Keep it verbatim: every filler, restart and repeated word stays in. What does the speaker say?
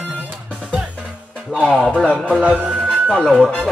ល្អម្លឹងម្លឹងសឡូត។